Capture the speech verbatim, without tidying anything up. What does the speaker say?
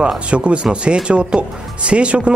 は植物の成長と生殖の。